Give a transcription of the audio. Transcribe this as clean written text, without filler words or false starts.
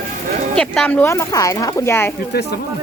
เก็บตามรั้วมาขายนะคะ คุณยาย Yürüteç tamam mı?